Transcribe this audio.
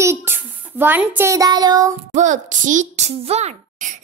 1 ചെയ്താലോ? Worksheet 1.